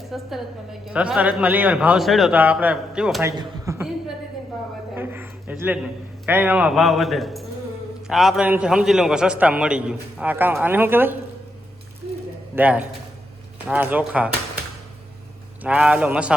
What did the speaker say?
સસ્તા રેટમાં લઈ ગયો. સસ્તા રેટમાં લઈ આવે, ભાવ ચડ્યો તો આપણે કેવો ફાયદો? દિન પ્રતિદિન ભાવ વધે. એટલે જ ને, કઈ આમાં ભાવ વધે. આ આપણે એમથી સમજી લઉં કે સસ્તા મળી ગયું. આ કામ આને શું કહેવાય? દાળ, આ ચોખા, આ હાલો મસાલો.